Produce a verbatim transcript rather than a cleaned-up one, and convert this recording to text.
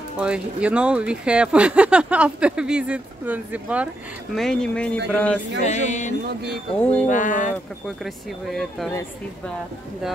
Ой, you know, we have after visit Zanzibar many, many bracelets. О, какой красивый это. Красиво. Да.